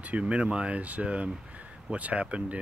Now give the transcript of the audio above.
To minimize what's happened.